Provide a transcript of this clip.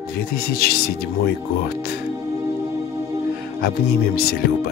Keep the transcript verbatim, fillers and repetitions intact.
Две тысячи седьмой год. Обнимемся, Люба.